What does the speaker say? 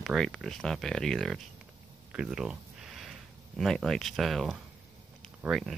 Bright, but it's not bad either. It's good little nightlight style brightness.